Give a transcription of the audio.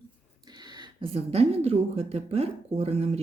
Завдання друге. Тепер коренем.